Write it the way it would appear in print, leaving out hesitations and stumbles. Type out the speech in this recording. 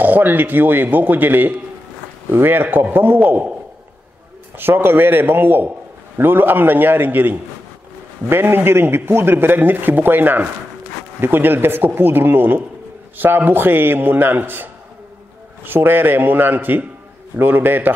Xollit yooyu boo ko jëlee weer ko ba mu wow, soo ko weeree ba mu wow, loolu am na ñaari njëriñ. Benn njëriñ bi, poudre bi rek, nit ki bu koy naan di ko jël def ko poudre noonu, saa bu xëyee mu naan ci, su reeree mu naan ci, loolu day tax.